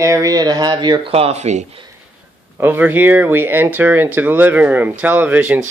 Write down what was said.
Area to have your coffee. Over here we enter into the living room, television.